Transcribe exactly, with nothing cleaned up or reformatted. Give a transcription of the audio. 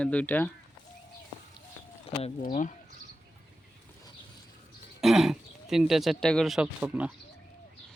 দুইটা থাক বাবা, তিনটা চারটা করে সব থোক না।